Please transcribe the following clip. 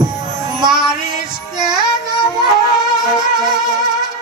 মারিস কেন?